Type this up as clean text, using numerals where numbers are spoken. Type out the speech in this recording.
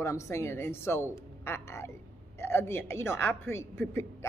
What I'm saying? And so, I again, you know, I